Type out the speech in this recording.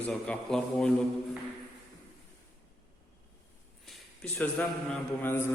Gözəl qapılar qoyulub. Bir sözlə mən bu mənzilin.